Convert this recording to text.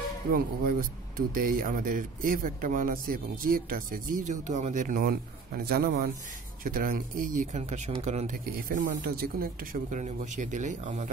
এবং উভয় বস্তুতেই আমাদের এফ একটা মান আছে এবং জি একটা আছে। জি যেহেতু আমাদের নোন মানে জানা মান, সুতরাং এই এখানকার সমীকরণ থেকে এফ এর মানটা যে কোনো একটা সমীকরণে বসিয়ে দিলেই আমরা।